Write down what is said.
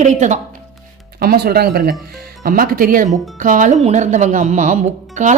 கிடைத்ததாம். அம்மா சொல்றாங்க பாருங்க, அம்மாக்கு தெரியாது, முக்காலும் உணர்ந்தவங்க அம்மா, முக்கால.